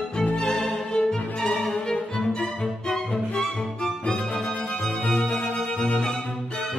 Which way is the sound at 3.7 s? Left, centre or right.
Left.